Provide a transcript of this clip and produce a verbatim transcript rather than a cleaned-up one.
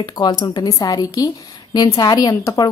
పెట్టుకోవాల్సి ఉంటుంది శారీకి. నేను శారీ ఎంత పొడవు